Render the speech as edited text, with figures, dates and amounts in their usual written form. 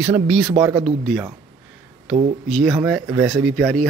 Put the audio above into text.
इसने 20 बार का दूध दिया, तो ये हमें वैसे भी प्यारी है।